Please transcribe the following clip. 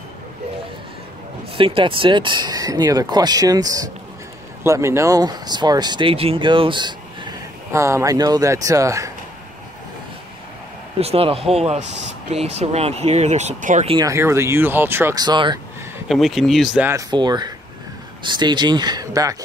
I think that's it. Any other questions, let me know. As far as staging goes, I know that there's not a whole lot of space around here. There's some parking out here where the U-Haul trucks are, and we can use that for staging back.